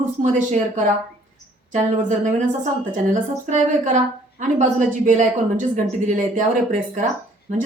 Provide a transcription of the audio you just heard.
ग्रुप्समध्ये शेअर करा. चॅनलवर जर नवीनच असाल तर चॅनलला सबस्क्राईबही करा आणि बाजूला जी बेल आयकॉन म्हणजेच घंटी दिलेली आहे त्यावर प्रेस करा, म्हणजे.